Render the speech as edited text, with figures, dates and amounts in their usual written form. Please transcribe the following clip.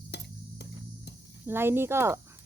ไร่นี้ก็